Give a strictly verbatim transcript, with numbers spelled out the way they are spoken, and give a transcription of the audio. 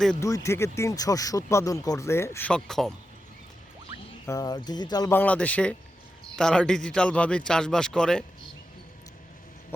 দুই থেকে তিন শস্য উৎপাদন করতে সক্ষম। ডিজিটাল বাংলাদেশে তারা ডিজিটালভাবে চাষবাস করে।